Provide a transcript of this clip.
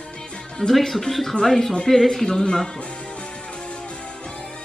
On dirait qu'ils sont tous au travail, ils sont en PLS, qu'ils en ont marre quoi.